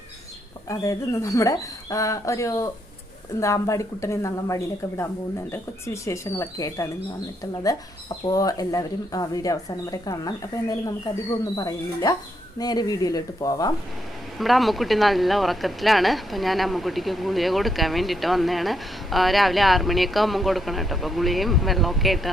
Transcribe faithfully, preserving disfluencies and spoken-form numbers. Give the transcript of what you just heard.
അതായത് ഇന്ന് നമ്മുടെ ആ, ഒരു എന്താ അമ്പാടിക്കുട്ടനെ ഇന്ന് അംഗൻവാടിയിലൊക്കെ വിടാൻ പോകുന്നുണ്ട്. കൊച്ചു വിശേഷങ്ങളൊക്കെ ആയിട്ടാണ് ഇന്ന് വന്നിട്ടുള്ളത്. അപ്പോൾ എല്ലാവരും ആ, വീഡിയോ അവസാനം വരെ കാണണം. അപ്പോൾ എന്തായാലും നമുക്ക് അധികം ഒന്നും പറയുന്നില്ല, നേരെ വീഡിയോയിലോട്ട് പോവാം. നമ്മുടെ അമ്മുക്കുട്ടി നല്ല ഉറക്കത്തിലാണ്. അപ്പോൾ ഞാൻ അമ്മുക്കുട്ടിക്ക് ഗുളിക കൊടുക്കാൻ വേണ്ടിയിട്ട് വന്നതാണ്. രാവിലെ ആറ് മണിയൊക്കെ ആകുമ്പം കൊടുക്കണം കേട്ടോ. അപ്പോൾ ഗുളികയും വെള്ളമൊക്കെ ആയിട്ട്.